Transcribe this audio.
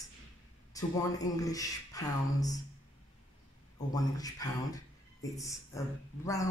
To 1 English pounds or 1 English pound, it's around.